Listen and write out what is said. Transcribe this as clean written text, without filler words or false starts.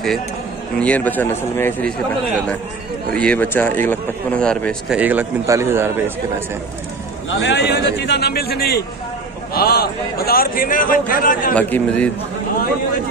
ये बच्चा नस्ल में है, इसलिए इसके पैसे ज़्यादा हैं। और ये बच्चा 1,55,000 रुपये इसका, 1,45,000 रुपये इसके पैसे हैं। बाकी मज़ीद।